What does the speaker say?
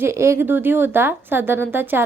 जे एक दुधी होता साधारणतः 4.